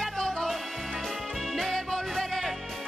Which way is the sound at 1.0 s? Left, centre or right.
Centre.